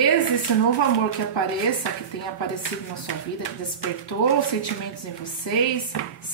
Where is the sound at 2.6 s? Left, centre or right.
Left.